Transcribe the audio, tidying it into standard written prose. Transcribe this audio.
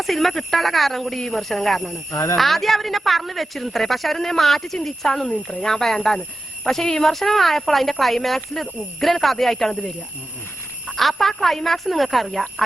Cinema കിട്ടാനുള്ള കാരണം കൂടി ഈ വിമർശനം കാരണമാണ്. ആദ്യം അവരെന്നെ പറഞ്ഞു വെച്ചിരുന്നത്രേ, പക്ഷെ അവരെന്നെ മാറ്റി ചിന്തിച്ചാന്ന് നിത്രേ ഞാൻ വേണ്ടാന്ന്. പക്ഷെ ഈ വിമർശനമായപ്പോൾ അതിന്റെ ക്ലൈമാക്സിൽ ഉഗ്രൻ കഥയായിട്ടാണ് ഇത് വരിക. അപ്പൊ ആ ക്ലൈമാക്സ് നിങ്ങൾക്കറിയാം.